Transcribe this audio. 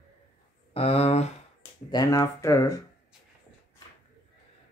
Then after.